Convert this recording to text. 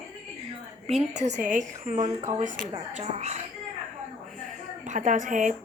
민트색 한번 가보겠습니다. 자, 바다색.